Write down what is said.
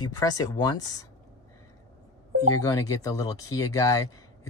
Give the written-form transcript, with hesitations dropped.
You press it once, you're going to get the little Kia guy.